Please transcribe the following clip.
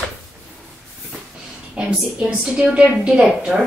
ইনস্টিটিউটের ডিরেক্টর।